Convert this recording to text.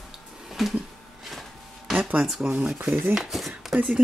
That plant's growing like crazy. But as you can